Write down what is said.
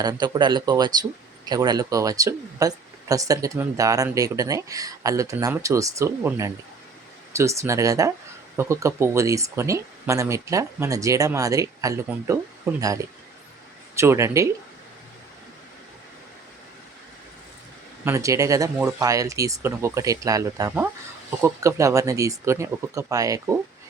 దారంతో కూడా అల్లుకోవచ్చు, ఇట్లా కూడా అల్లుకోవచ్చు. బట్ ప్రస్తుతానికైతే మేము దారం లేకుండానే అల్లుతున్నాము, చూస్తూ ఉండండి. చూస్తున్నారు కదా, ఒక్కొక్క పువ్వు తీసుకొని మనం ఇట్లా మన జడ మాదిరి అల్లుకుంటూ ఉండాలి. చూడండి, మన జడ కదా, 3 పాయలు తీసుకొని ఒక్కొక్కటి ఎట్లా అల్లుతామో ఒక్కొక్క ఫ్లవర్ని తీసుకొని ఒక్కొక్క పాయకు.